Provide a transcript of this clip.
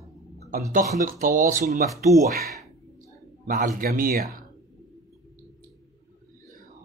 أن تخلق تواصل مفتوح مع الجميع.